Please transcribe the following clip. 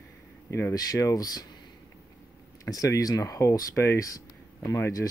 You know, the shelves, instead of using the whole space, I might just